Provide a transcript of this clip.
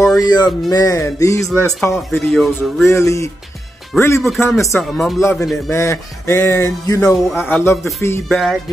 Warrior, man, these Let's Talk videos are really, really becoming something. I'm loving it, man. And, you know, I love the feedback.